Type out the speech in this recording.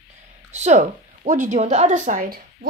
So, what do you do on the other side?